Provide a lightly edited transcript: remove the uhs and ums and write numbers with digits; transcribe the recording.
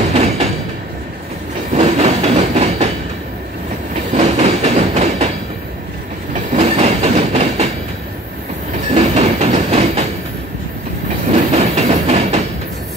(no speech)